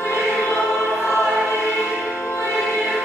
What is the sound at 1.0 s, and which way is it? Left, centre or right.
Choir, centre.